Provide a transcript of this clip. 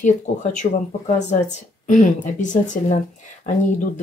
Салфетку хочу вам показать. Обязательно они идут.